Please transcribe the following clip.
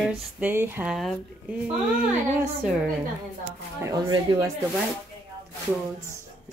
They have a washer. I already washed the white clothes.